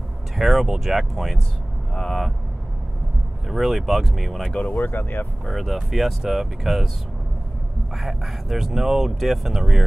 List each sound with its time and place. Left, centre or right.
0.4 s speech: centre
2.0 s speech: centre
3.4 s speech: centre
4.7 s speech: left
5.4 s speech: centre
7.9 s speech: centre